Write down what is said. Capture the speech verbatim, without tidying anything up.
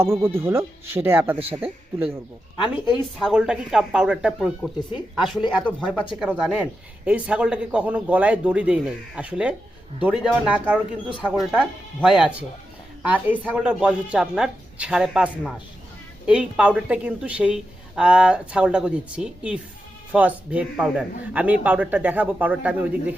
অগ্রগতি হলো সেটাই আপনাদের সাথে তুলে ধরবো। আমি এই ছাগলটাকে পাউডারটা প্রয়োগ করতেছি। আসলে এত ভয় পাচ্ছে কেন জানেন? এই ছাগলটাকে কখনো গলায় দড়ি দেই নাই। আসলে দড়ি দেওয়া না কারণ কিন্তু ছাগলটা ভয়ে আছে। আর এই ছাগলটার বয়স হচ্ছে আপনার সাড়ে পাঁচ মাস। এই পাউডারটা কিন্তু সেই ছাগলটাকে দিচ্ছি, ইফ ফস ভেট পাউডার। আমি এই পাউডারটা দেখাবো, পাউডারটা আমি ওইদিক রেখে।